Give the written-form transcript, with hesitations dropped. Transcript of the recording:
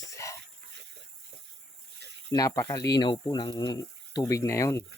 Napakalinaw po ng tubig na yon.